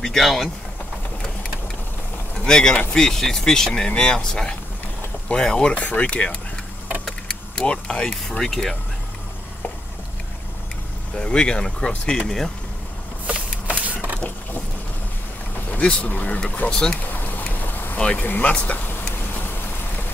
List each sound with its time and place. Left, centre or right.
0.0 s speech: centre
2.3 s speech: centre
5.8 s speech: left; by 8.7 s centre
11.1 s speech: centre
13.3 s a sound: right
15.8 s speech: left
16.7 s speech: centre
17.0 s a sound: left
17.9 s speech: centre
18.2 s speech: left